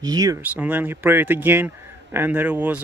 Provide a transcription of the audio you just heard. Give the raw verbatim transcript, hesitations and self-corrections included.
Years. And then he prayed again, and there was